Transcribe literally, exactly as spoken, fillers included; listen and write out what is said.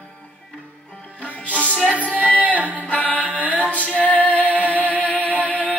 Sitting in the diamond chair.